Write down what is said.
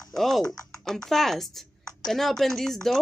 Oh, I'm fast. Can I open this door?